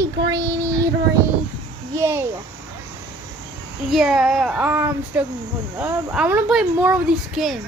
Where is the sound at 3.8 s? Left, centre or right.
Centre.